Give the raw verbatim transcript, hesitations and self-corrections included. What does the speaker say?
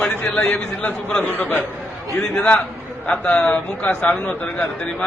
படிச்சு எல்லாம் ஏபிசி எல்லாம் சூப்பரா சொல்ற பாரு. இதுக்குதான் தாத்தா மு க ஸ்டாலின் ஒருத்தர் இருக்காரு தெரியுமா?